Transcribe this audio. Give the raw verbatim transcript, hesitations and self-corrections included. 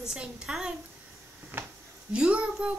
The same time. You're a pro.